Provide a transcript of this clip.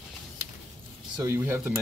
So you have the